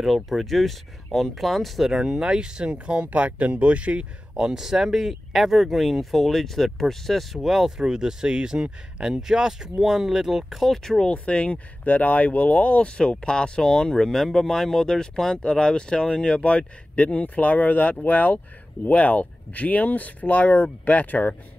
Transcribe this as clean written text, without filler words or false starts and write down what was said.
It'll produce on plants that are nice and compact and bushy, on semi-evergreen foliage that persists well through the season. And just one little cultural thing that I will also pass on. Remember my mother's plant that I was telling you about didn't flower that well? Well, James flower better.